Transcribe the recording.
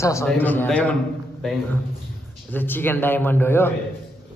Diamond, diamond. Chicken diamond हो यो।